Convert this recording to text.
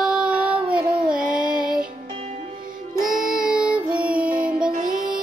It away. Living, believing.